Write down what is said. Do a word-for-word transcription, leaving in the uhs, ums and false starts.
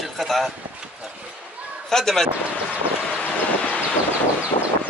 القطعة خدمت.